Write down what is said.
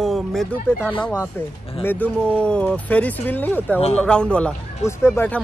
मेदू पे था ना वहाँ पे, मेदू में वो फेरिस व्हील नहीं होता है वो राउंड वाला, उस पे बैठा।